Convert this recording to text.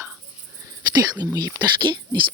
Втихли мої пташки, не.